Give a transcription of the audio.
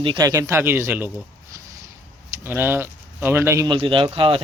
ખાઈ ખાઈને થાકી જશે લોકો. અને હમણાં નહીં મળતી તો હવે ખાવા.